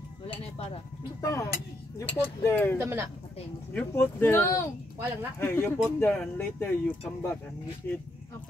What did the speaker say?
Wala na para. Ito, you put there. Tama na. You put there. No. Walang na. Hey, you put there and later you come back and you eat.